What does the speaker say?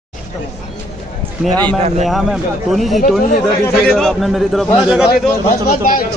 Neha ma'am, Neha ma'am, Tony ji, Tony ji इधर देखिए, इधर आपने मेरी तरफ नहीं देखा।